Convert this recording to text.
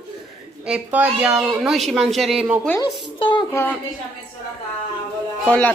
E poi abbiamo, noi ci mangeremo questo con la.